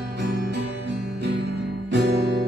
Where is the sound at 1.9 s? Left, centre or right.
Right.